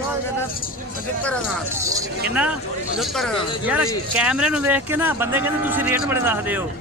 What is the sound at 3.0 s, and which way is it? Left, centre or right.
A man's voice, centre.